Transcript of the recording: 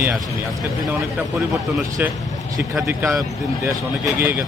আসেনি। আজকের দিনে অনেকটা পরিবর্তন হচ্ছে, শিক্ষা দীক্ষা দেশ অনেক এগিয়ে গেছে।